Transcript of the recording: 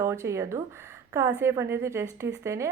Serve చేయొద్దు. కాసేపు అనేది రెస్ట్ ఇస్తేనే.